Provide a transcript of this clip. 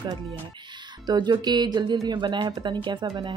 कर लिया है, तो जो कि जल्दी जल्दी में बना है, पता नहीं कैसा बना है।